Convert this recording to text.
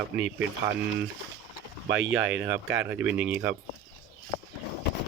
นี่เป็นพันธุ์ ใบใหญ่นะครับ ก้านเขาจะเป็นอย่างนี้ครับ